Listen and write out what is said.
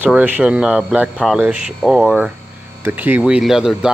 Restoration black polish or the Kiwi leather.